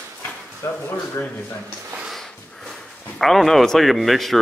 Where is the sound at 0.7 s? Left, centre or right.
Left.